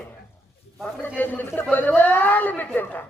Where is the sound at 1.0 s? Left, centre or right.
Left.